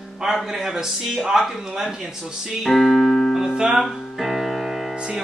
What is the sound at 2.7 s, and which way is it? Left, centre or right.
Speech, centre.